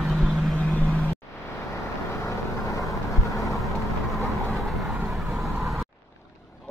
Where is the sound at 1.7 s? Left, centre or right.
Left.